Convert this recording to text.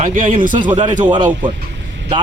કારણ કે અહીંયા ન્યુસન્સ વધારે છે ઓવારા ઉપર.